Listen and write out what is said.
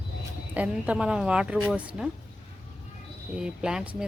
ఎంత మనం వాటర్ పోసినా ఈ ప్లాంట్స్ మీద.